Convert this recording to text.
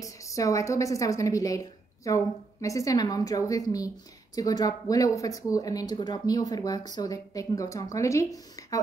So I told my sister I was going to be late. So my sister and my mom drove with me to go drop Willow off at school and then to go drop me off at work so that they can go to oncology.